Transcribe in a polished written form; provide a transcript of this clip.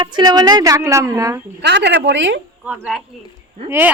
ছিল বলে ডাকলাম না। কাদের বড়ি? এ।